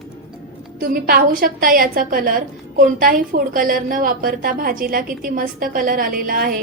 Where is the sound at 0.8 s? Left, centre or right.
Right.